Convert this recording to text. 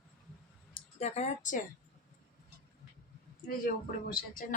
দেখা যাচ্ছে? এই যে উপরে বসে আছে।